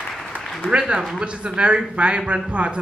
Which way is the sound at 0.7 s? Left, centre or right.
Right.